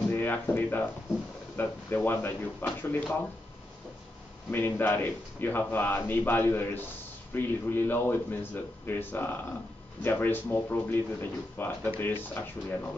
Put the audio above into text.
The one that you've actually found. Meaning that if you have an E value that is really, really low, it means that there is a very small probability that there is actually another.